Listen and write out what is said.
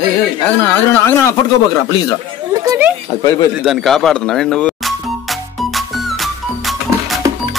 ఆగనా పట్టుకోబోకరా please రా. అది పడిపోతే దాన్ని కాపాడుతున్నావు నువ్వు.